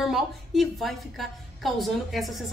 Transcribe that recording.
Normal e vai ficar causando essa sensação.